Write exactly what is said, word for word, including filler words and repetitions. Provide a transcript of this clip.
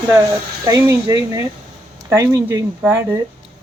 இந்த timing chain, timing chain pad.